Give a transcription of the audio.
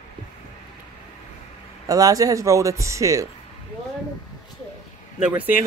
Elijah has rolled a 2. 1, 2. No, we're seeing.